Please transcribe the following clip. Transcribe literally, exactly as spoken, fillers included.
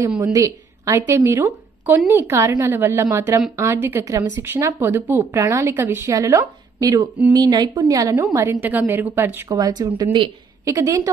ఉంది. అయితే మీరు కొన్ని కారణాల వల్ల మాత్రం ఆర్థిక క్రమశిక్షణ, పొదుపు, ప్రణాళిక విషయాలలో మీరు మీ నైపుణ్యాలను మరింతగా మెరుగుపరుచుకోవాల్సి ఉంటుంది. ఇక దీంతో.